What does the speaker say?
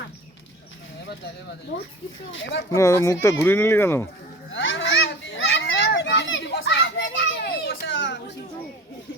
না, মুখটা ঘুরিয়ে নিলি কেন?